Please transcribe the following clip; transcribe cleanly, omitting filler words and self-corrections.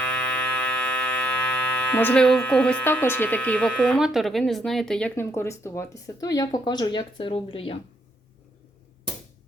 Можливо, в когось також є такий вакууматор, ви не знаєте, як ним користуватися. То я покажу, як це роблю я.